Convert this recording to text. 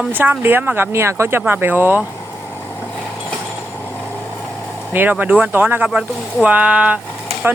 ซ้ำเหลี่ยมอะครับเนี่ยเขาจะพาไปหอ นี่เรามาดูกันต่อนะครับว่าตอน